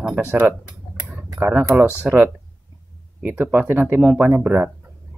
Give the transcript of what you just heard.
Sampai seret, karena kalau seret itu pasti nanti mompanya berat.